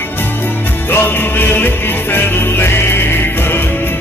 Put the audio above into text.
Dan wil ik niet verder leven.